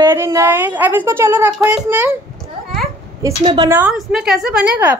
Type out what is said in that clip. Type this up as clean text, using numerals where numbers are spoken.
Very nice. अब इसको चलो रखो इसमें, इसमें बनाओ। इसमें कैसे बनेगा?